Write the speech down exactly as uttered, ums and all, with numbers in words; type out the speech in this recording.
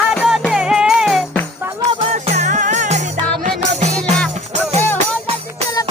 কারণে ভালোবাসার দাম নদিলা। ওতে।